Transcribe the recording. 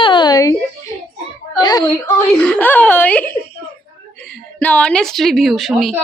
ওই ওই ওই না, অনেস্ট রিভিউ শুনি।